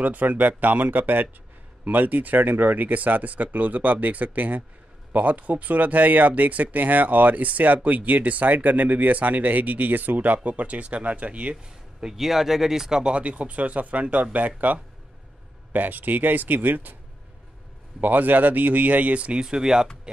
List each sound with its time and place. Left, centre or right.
0.0 s speech: right
12.0 s speech: centre
13.1 s speech: right
18.0 s speech: right
19.4 s speech: centre